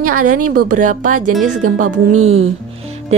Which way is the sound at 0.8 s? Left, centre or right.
Right.